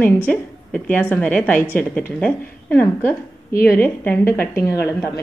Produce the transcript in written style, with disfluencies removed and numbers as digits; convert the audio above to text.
Inch വ്യത്യാസം വരെ തയ്ച്ചെടുത്തിട്ടുണ്ട്. ഇനി നമുക്ക് ഈ ഒരു രണ്ട് കട്ടിങ്ങുകളും തമ്മിൽ